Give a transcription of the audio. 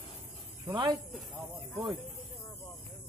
শোনাই কই?